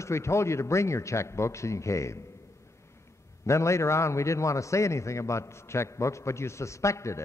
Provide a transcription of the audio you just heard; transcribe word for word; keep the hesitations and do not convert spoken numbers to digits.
We told you to bring your checkbooks and you came. Then later on, we didn't want to say anything about checkbooks, but you suspected it.